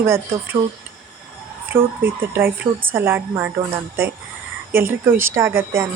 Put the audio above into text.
ಇವತ್ತು fruit with dry fruit salad ಮಾಡೋಣಂತೆ. ಎಲ್ರಿಗೂ ಇಷ್ಟ ಆಗತ್ತೆ.